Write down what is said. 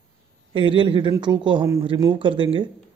Aerial hidden true को हम remove कर देंगे।